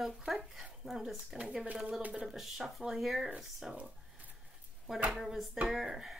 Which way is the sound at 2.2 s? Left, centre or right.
Centre.